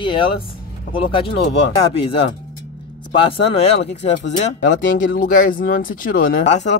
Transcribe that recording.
Elas pra colocar de novo, ó. Rapaz, ó. Passando ela, o que que você vai fazer? Ela tem aquele lugarzinho onde você tirou, né? Passa ela.